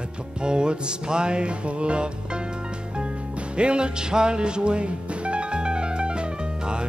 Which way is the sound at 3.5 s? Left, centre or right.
Right.